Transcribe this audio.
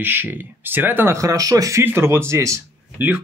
Вещей. Стирает она хорошо, фильтр вот здесь легко.